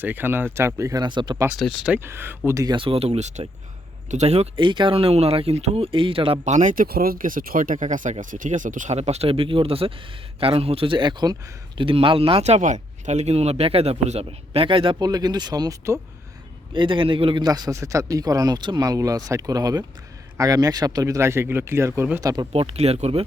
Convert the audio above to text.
এখানে চার, এখানে আছে আপনার 5টা স্ট্রাইক, ওদিকে আছে কতগুলো স্ট্রাইক। তো যাই হোক, এই কারণে ওনারা কিন্তু এইটা বানাইতে খরচ গেছে 6 টাকা কাছাকাছি, ঠিক আছে। তো 5.5 টাকা বিক্রি করতেছে। কারণ হচ্ছে যে এখন যদি মাল না চাপায় তাহলে কিন্তু ওনার বেকায়দা পড়ে যাবে। বেকায়দা পড়লে কিন্তু সমস্ত এই দেখেন এগুলো কিন্তু আস্তে আস্তে ই করানো হচ্ছে, মালগুলো সাইড করা হবে। আগামী এক সপ্তাহের ভিতরে এসে এগুলো ক্লিয়ার করবে, তারপর পট ক্লিয়ার করবে।